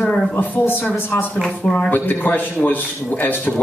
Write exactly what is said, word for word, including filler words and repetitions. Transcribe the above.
A full-service hospital for our But the question was as to